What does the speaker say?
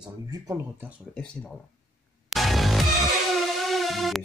Désormais 8 points de retard sur le FC Lorient. Le